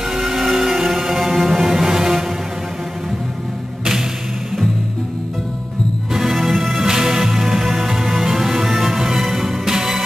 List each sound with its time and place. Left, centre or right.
0.1 s music: centre
6.3 s music: centre
6.9 s music: right; by 9.6 s centre
9.7 s music: centre